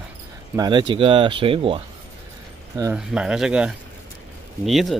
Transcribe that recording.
买了几个水果，买了这个梨子。